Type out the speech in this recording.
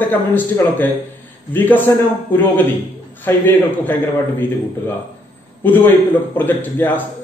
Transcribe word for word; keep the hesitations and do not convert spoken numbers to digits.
കമ്മ്യൂണിസ്റ്റുകളൊക്കെ വികസനം, പുരോഗതി, ഹൈവേകൾക്ക് ഭയങ്കരമായിട്ട് വീതി കൂട്ടുക, പുതുവൈപ്പിലൊക്കെ പ്രൊജക്ട് ഗ്യാസ്.